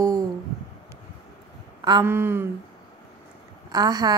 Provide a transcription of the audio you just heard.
अं, अः।